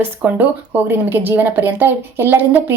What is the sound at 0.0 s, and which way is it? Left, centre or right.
A woman's voice, centre.